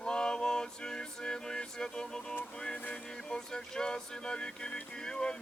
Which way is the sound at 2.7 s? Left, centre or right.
Left.